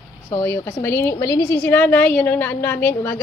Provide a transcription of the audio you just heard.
So, yun, kasi malinis si nanay, yun ang naan namin, umaga.